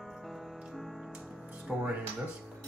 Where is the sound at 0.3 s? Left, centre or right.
Centre.